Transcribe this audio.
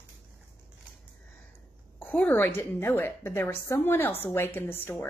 Corduroy didn't know it, but there was someone else awake in the store.